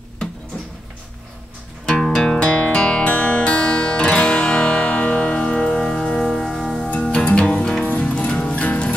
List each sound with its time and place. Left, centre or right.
2.0 s music: centre
6.9 s music: centre